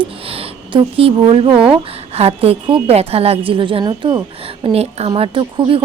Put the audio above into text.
তো কি বলবো, হাতে খুব ব্যথা লাগছিল জানো তো, মানে আমার তো খুবই।